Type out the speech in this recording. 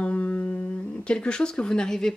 Quelque chose que vous n'arrivez